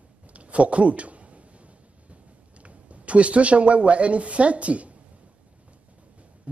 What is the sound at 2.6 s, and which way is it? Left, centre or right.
Speech, right.